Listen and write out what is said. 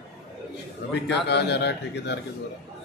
अभी क्या कहा जा रहा है ठेकेदार के द्वारा?